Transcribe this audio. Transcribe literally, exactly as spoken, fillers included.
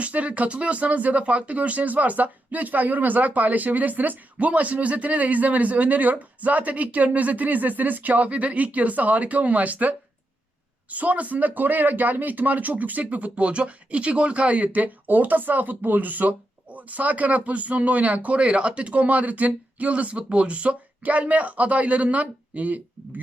Görüşleri katılıyorsanız ya da farklı görüşleriniz varsa lütfen yorum yazarak paylaşabilirsiniz. Bu maçın özetini de izlemenizi öneriyorum. Zaten ilk yarının özetini izleseniz kafidir. İlk yarısı harika bir maçtı. Sonrasında Correa gelme ihtimali çok yüksek bir futbolcu. İki gol kaydetti. Orta saha futbolcusu. Sağ kanat pozisyonunda oynayan Correa, Atletico Madrid'in yıldız futbolcusu. Gelme adaylarından e,